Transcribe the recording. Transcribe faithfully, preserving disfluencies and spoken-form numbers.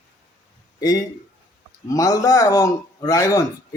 এই মালদা এবং রায়গঞ্জ।